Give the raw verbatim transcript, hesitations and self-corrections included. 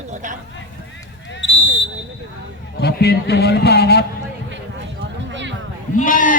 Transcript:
จะเปลี่ยนตัวหรือเปล่าครับ แม่